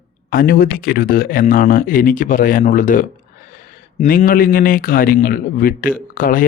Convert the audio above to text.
അനുവദിക്കരുത് എന്നാണ് എനിക്ക് പറയാനുള്ളത്. നിങ്ങളിങ്ങനെ കാര്യങ്ങൾ വിട്ട് കളയാ.